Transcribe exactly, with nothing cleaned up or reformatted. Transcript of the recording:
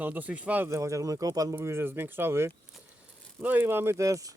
Są dosyć twarde, chociaż mój kompan mówił, że zwiększały. No i mamy też.